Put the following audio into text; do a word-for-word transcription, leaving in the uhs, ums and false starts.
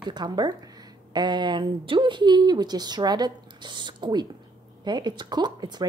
Cucumber, and juhi, which is shredded squid. Okay, it's cooked, it's ready.